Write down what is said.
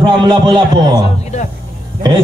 From Lapu-Lapu.